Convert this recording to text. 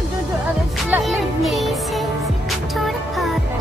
Leave me. Pieces torn apart.